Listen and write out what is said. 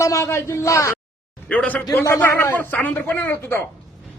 माग आहे जिल्हा. एवढं सगळं कोण करतो आराम? सानंतर कोण येणार तुझा?